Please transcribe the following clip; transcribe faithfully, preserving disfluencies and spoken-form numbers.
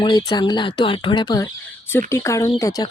चांगला तो आठवडाभर सुट्टी काढून त्याच्या.